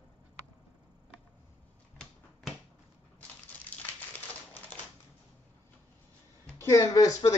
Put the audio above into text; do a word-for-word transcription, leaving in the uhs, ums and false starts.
Canvas for the